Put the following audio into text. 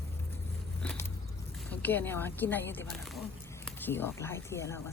เขาแก่เนี่ยว่ากินได้อยู่แต่ว่าโอ้ยขี้ออกหลายเที่ยแล้วว่า